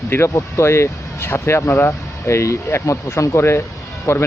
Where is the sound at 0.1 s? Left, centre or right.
Left.